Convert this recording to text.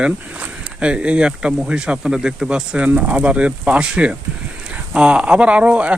এই একটা মহিষ আপনারা দেখতে পাচ্ছেন। আবার এর পাশে আবার আরো।